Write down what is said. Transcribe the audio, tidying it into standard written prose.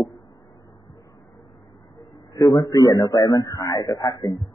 คือมันเปลี่ยนออกไปมันหายไปพักหนึ่ง